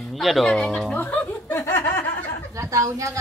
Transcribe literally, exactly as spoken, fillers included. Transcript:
Iya dong. Gak taunya.